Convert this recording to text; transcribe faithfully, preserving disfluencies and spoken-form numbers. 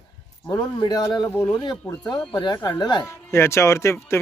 म्हणून मीडियावाल्याला बोलवून हे पुढचा पर्याय काढलेला आहे. याच्यावरती तुम्ही.